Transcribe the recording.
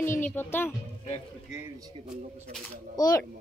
नहीं पता। और।